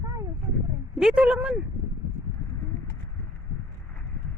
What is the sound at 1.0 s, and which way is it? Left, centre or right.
Speech, centre.